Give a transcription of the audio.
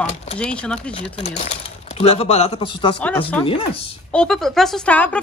Gente, eu não acredito nisso. Tu leva barata pra assustar as meninas? Ou pra assustar, pra